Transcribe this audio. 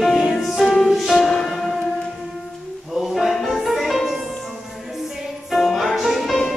Begins to shine. Oh, when the saints go marching in.